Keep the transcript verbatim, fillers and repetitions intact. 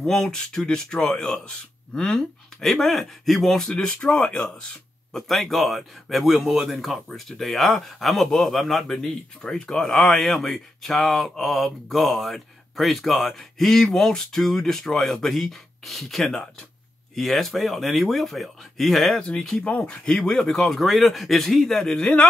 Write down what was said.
Wants to destroy us. Hmm? Amen. He wants to destroy us. But thank God that we're more than conquerors today. I, I'm above. I'm not beneath. Praise God. I am a child of God. Praise God. He wants to destroy us, but he, he cannot. He has failed, and he will fail. He has, and he keep on. He will, because greater is he that is in us.